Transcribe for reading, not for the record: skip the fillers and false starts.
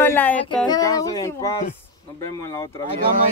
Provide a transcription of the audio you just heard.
Descansen en paz. Nos vemos en la otra vida.